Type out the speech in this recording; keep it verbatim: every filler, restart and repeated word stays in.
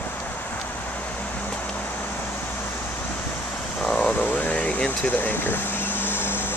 All the way into the anchor.